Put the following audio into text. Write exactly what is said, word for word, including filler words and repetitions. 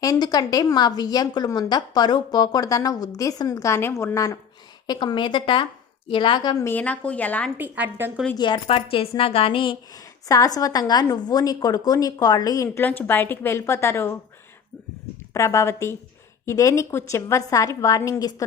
ఎందుకంటే మా వియ్యంకుల ముంద పరువు పోకూడదన్న ఉద్దేశంగానే ఉన్నాను. ఇక మీదట ఇలాగ మీనాకు ఎలాంటి అడ్డంకులు ఏర్పాటు చేసినా కానీ శాశ్వతంగా నువ్వు, నీ కొడుకు, నీ కోడలు ఇంట్లోంచి బయటికి వెళ్ళిపోతారు ప్రభావతి. ఇదే నీకు చివరిసారి వార్నింగ్ ఇస్తున్నా.